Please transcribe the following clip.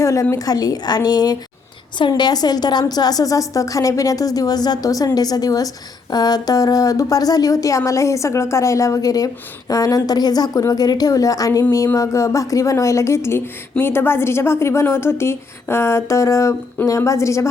ठेवलं मी खाली. आणि संडे असेल तर आमचं असंच असतं, खाण्यापिण्यातच दिवस जातो संडेचा दिवस. तर दुपार झाली होती आम्हाला हे सगळं करायला वगैरे. नंतर हे झाकून वगैरे ठेवलं आणि मी मग भाकरी बनवायला घेतली. मी इथं बाजरीच्या भाकरी बनवत होती. तर बाजरीच्या.